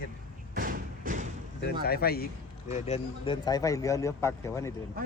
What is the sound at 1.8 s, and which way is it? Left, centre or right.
Speech, left.